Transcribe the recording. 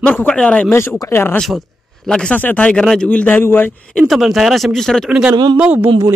Markuu ka ciyaarayo meesha uu ka ciyaara Rashford. Laakiin saas ay tahay, Garnacho wiil dahabi waaye. Inta badan taageerayaasha Manchester United cunugan maba buunbuuni.